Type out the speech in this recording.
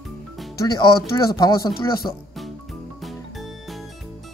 뚫려서 방어선 뚫렸어.